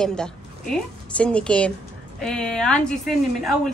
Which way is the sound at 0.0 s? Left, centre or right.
Centre.